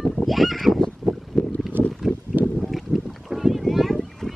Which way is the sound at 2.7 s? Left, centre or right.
Centre.